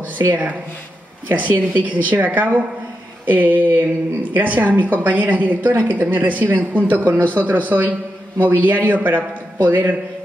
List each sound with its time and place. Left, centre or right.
0.2 s speech: right